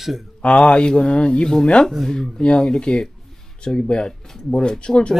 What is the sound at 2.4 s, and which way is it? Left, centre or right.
Speech, left.